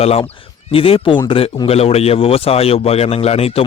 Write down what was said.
இதே போன்று உங்களுடைய விவசாய உபகரணங்கள் அனைத்தும்.